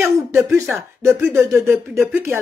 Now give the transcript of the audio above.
Où depuis ça? Depuis qu'il y a